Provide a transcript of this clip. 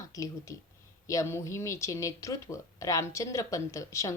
आखली होती. या मोहिमेचे नेतृत्व रामचंद्रपंत.